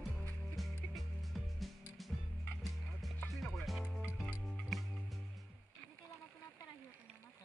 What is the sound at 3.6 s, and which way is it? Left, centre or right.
Music, centre.